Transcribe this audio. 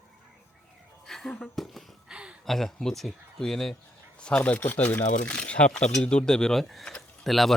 আচ্ছা বুঝছি, তুই এনে সারভাইভ করতে পারবি না, আবার সাপ টাপ যদি দৌড় দিয়ে বের হয় তাহলে আবার।